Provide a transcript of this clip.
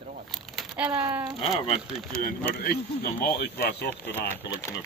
Ella. Ah, want ik, maar echt normaal, ik was ochtend eigenlijk een.